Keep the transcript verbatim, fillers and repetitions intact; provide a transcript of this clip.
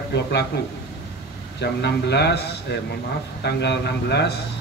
Dua pelaku jam enam belas, eh mohon maaf, tanggal enam belas.